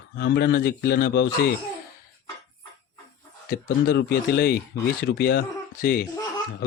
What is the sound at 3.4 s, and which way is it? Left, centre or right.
Speech, left.